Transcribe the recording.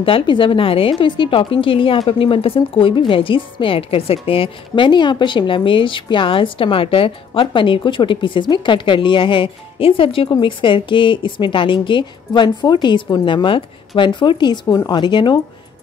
दाल pizza बना रहे हैं तो इसकी टॉपिंग के लिए आप अपनी मनपसंद कोई भी वेजीज में ऐड कर सकते हैं। मैंने यहाँ पर शिमला मिर्च, प्याज, टमाटर और पनीर को छोटे पीसेस में कट कर लिया है। इन सब्जियों को मिक्स करके इसमें डालेंगे 1/4 टीस्पून नमक, 1/4 टीस्पून ऑरिगेनो,